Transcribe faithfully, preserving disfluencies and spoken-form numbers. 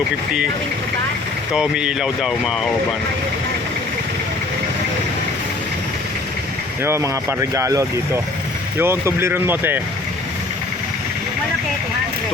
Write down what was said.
two fifty. Ito umiilaw daw mga kauban. Yun, mga paregalo dito. Yung Toblerone mo, te. Yung malaki, two hundred.